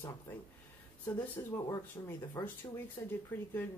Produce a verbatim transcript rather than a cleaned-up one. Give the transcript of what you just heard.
Something. So this is what works for me. The first two weeks I did pretty good.